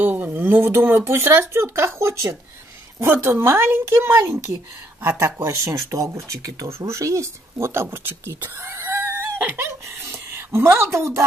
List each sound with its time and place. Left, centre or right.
0.0 s speech: right
7.5 s speech: right